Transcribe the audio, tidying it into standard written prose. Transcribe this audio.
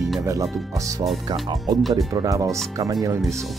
Nevedla tu asfaltka a on tady prodával zkameněliny z